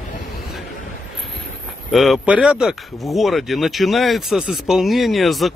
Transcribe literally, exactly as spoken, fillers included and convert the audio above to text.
Э, Порядок в городе начинается с исполнения закона.